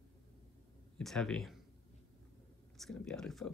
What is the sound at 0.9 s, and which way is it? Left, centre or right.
Speech, centre.